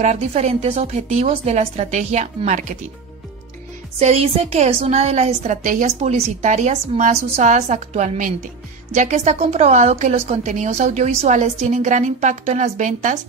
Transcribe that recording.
Diferentes objetivos de la estrategia marketing. Se dice que es una de las estrategias publicitarias más usadas actualmente, ya que está comprobado que los contenidos audiovisuales tienen gran impacto en las ventas.